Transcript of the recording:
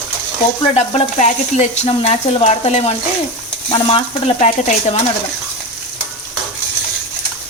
పోపుల డబ్బులకు ప్యాకెట్లు తెచ్చినాం, న్యాచురల్ వాడతలేమంటే మనం హాస్పిటల్ ప్యాకెట్ అవుతామని అర్థం.